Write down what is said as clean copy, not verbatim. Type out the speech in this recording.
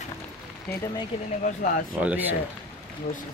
Tem também aquele negócio lá sobre Olha só. Você.